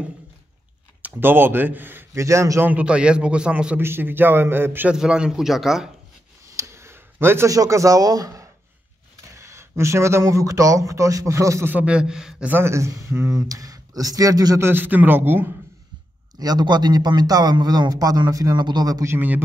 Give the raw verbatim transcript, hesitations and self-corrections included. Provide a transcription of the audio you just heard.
Do wody. Wiedziałem, że on tutaj jest, bo go sam osobiście widziałem przed wylaniem chudziaka. No i co się okazało? Już nie będę mówił kto. Ktoś po prostu sobie stwierdził, że to jest w tym rogu. Ja dokładnie nie pamiętałem, bo wiadomo, wpadłem na chwilę na budowę, później mnie nie było.